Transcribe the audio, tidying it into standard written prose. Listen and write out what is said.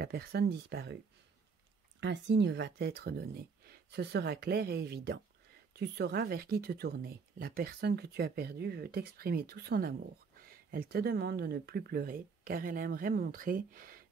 La personne disparue. Un signe va être donné. Ce sera clair et évident. Tu sauras vers qui te tourner. La personne que tu as perdue veut t'exprimer tout son amour. Elle te demande de ne plus pleurer, car elle aimerait montrer.